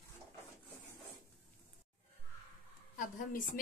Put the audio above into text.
अब हम इसमें